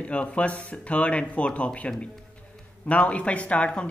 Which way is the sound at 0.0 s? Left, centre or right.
Left.